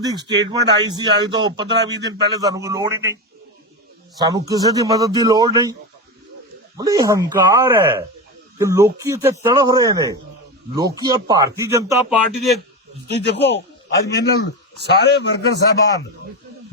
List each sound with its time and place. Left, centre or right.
0.0 s speech: centre
4.2 s speech: centre
6.7 s speech: centre
13.1 s a man's voice: left
14.8 s a man's voice: left